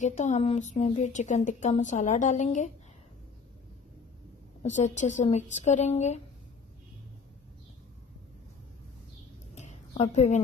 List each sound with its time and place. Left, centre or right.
0.0 s speech: left
4.6 s speech: left
9.6 s a sound: left